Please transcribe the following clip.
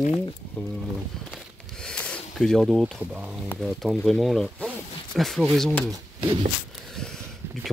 Que dire d'autre? On va attendre vraiment la floraison du